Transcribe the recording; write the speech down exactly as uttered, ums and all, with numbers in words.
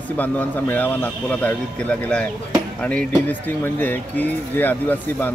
बांधवांचा मेळावा नागपुरात आयोजित केला गेला आहे आणि डिलिस्टिंग म्हणजे की जे आदिवासी बांधव.